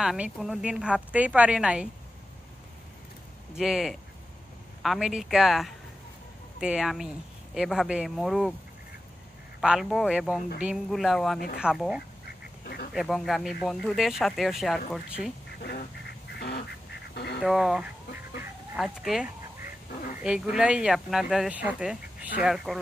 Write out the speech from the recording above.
আমি কোনোদিন ভাবতেই পারি নাই যে আমেরিকাতে আমি এভাবে মোরগ পালবো এবং ডিমগুলাও আমি খাবো এবং আমি বন্ধুদের সাথেও শেয়ার করছি। তো আজকে এইগুলাই আপনাদের সাথে শেয়ার করলাম।